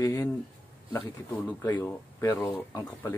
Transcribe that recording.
Nakikitulog kayo, pero ang kapalit.